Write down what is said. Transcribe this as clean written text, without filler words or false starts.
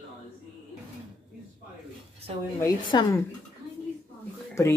So we made some bread.